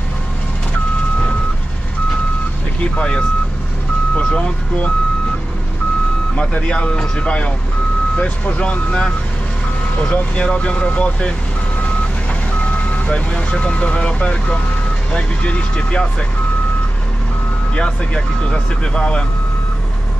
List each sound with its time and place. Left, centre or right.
2.8 s speech: centre
6.3 s speech: centre
10.1 s speech: centre
12.7 s speech: left
17.7 s speech: centre